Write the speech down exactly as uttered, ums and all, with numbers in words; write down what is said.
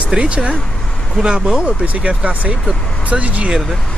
Street, né? Cu na mão, eu pensei que ia ficar sem, porque eu preciso de dinheiro, né?